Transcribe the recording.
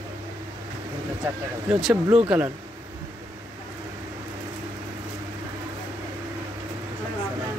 এটা হচ্ছে blue colour.